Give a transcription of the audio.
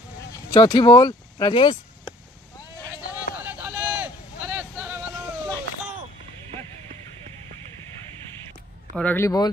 चौथी बॉल राजेश। और अगली बॉल।